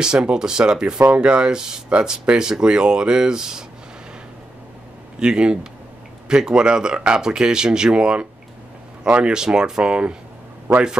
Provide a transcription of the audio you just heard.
Simple to set up your phone, guys. That's basically all it is. You can pick what other applications you want on your smartphone right from.